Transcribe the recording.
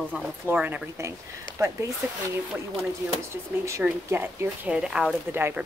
On the floor and everything. But basically what you want to do is just make sure and get your kid out of the diaper.